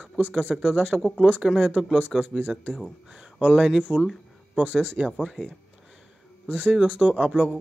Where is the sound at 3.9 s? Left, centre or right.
Centre.